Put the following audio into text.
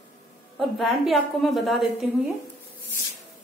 और ब्रांड भी आपको मैं बता देती हूँ ये।